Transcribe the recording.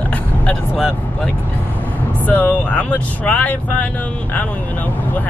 I just left. Like, so I'm gonna try and find them. I don't even know who will have.